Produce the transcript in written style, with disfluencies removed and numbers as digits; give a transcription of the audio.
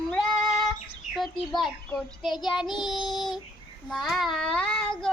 আমরা প্রতিবাদ করতে জানি মা গো।